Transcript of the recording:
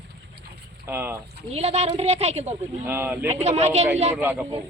నీళ్ళ దారి ఉంటేనే కైకిలు దొరుకుతుంది. లేకుంటే పాపం కైకిలు కూడా రాకపోవు.